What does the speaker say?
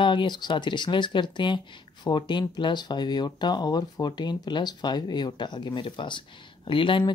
आ गया, इसको साथ ही रेशनलाइज करते हैं, 14 plus 5 iota over 14 plus 5 iota आ गया मेरे पास। अगली लाइन में।